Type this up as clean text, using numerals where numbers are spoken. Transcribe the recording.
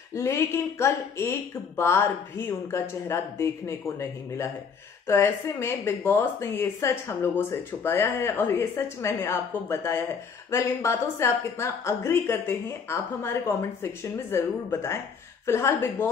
लेकिन कल एक बार भी उनका चेहरा देखने को नहीं मिला है। तो ऐसे में बिग बॉस ने ये सच हम लोगों से छुपाया है और ये सच मैंने आपको बताया है। वेल, इन बातों से आप कितना अग्री करते हैं आप हमारे कमेंट सेक्शन में जरूर बताएं। फिलहाल बिग बॉस।